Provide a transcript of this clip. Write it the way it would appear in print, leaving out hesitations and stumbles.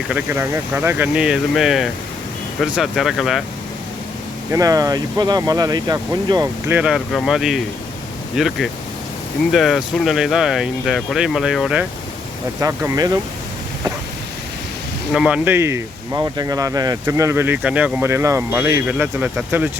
கிடைக்கிறாங்க. கடை கண்ணி எதுவுமே பெருசாக திறக்கலை. ஏன்னா இப்போ தான் மழை லைட்டாக கொஞ்சம் கிளியராக இருக்கிற மாதிரி இருக்குது. இந்த சூழ்நிலை தான் இந்த கொடைமழையோட தாக்கம். மேலும் நம்ம அண்டை மாவட்டங்களான திருநெல்வேலி, கன்னியாகுமரி எல்லாம் மழை வெள்ளத்தில் தத்தளிச்சு.